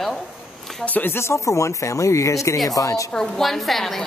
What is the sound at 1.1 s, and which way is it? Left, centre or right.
Speech, left.